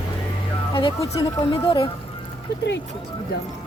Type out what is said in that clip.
А в яку ціну помідори? По 30 віддам.